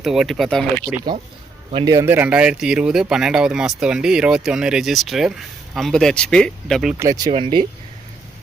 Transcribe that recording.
ஓட்டி பார்த்தா உங்களுக்கு பிடிக்கும். வண்டி வந்து 2020 12வது மாதத்து வண்டி, 21 register, 50 HP double clutch வண்டி.